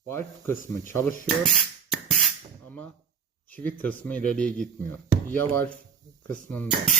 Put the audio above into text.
Valf kısmı çalışıyor ama çivi kısmı ileriye gitmiyor. Ya valf kısmında.